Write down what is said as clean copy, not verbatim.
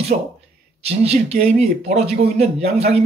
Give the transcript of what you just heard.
진실 게임이 벌어지고 있는 양상입니다.